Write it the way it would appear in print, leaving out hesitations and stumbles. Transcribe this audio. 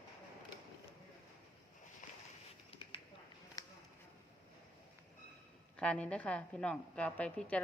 ค่ะ นี่เด้อค่ะ พี่น้องก็เอาไปพิจาร